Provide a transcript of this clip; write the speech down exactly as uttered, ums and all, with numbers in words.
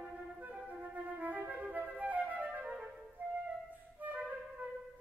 (no speech)